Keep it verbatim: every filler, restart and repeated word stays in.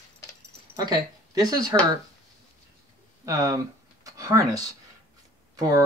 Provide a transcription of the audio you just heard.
Okay, this is her um, harness for.